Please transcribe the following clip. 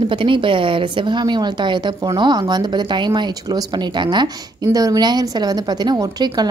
பார்த்தீங்கன்னா இப்போ சிவகாமி தாயை தான் போனோம். அங்கே வந்து பார்த்தா டைம் ஆயிடுச்சு, க்ளோஸ் பண்ணிட்டாங்க. இந்த ஒரு விநாயகர் சிலை வந்து பார்த்தீங்கன்னா ஒற்றை கல்.